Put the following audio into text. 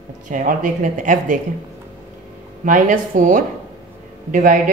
अच्छा, और देख लेते हैं, एफ देखें, -4 डिवाइडेड।